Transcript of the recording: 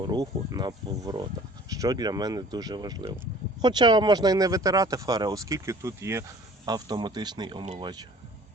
Руху на поворотах, що для мене дуже важливо. Хоча можна і не витирати фари, оскільки тут є автоматичний омивач.